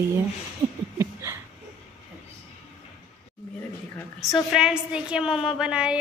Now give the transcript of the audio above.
है। मेरा भी दिखा कर। सो फ्रेंड्स देखिए मम्मा बना रही।